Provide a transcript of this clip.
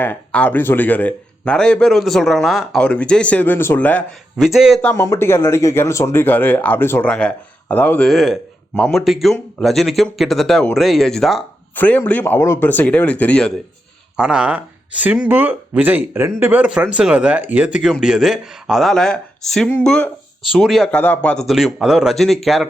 அப்படின்னு சொல்லிக்காரு. நிறைய பேர் வந்து சொல்கிறாங்கன்னா அவர் விஜய் சேதுபதினு சொல்ல விஜயை தான் மம்முட்டிக்காரர் நடிக்க வைக்கிறாருன்னு சொல்லியிருக்காரு அப்படின்னு சொல்கிறாங்க. அதாவது மம்முட்டிக்கும் ரஜினிக்கும் கிட்டத்தட்ட ஒரே ஏஜ் தான், ஃப்ரேம்லேயும் அவ்வளோ பெருசாக இடைவெளி தெரியாது. ஆனால் சிம்பு விஜய் ரெண்டு பேர் ஃப்ரெண்ட்ஸுங்கிறத ஏற்றிக்கவே முடியாது. அதால் சிம்பு சூர்யா கதாபாத்திரத்துலேயும், அதாவது ரஜினி கேரக்டர்.